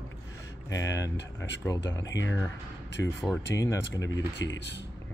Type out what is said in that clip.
And I scroll down here to 14, that's going to be the keys.